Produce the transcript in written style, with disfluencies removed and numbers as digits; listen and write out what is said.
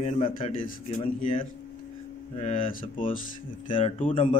Method is given here. Suppose if there are two numbers.